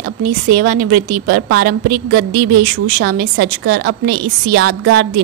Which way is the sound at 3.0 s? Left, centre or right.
Right.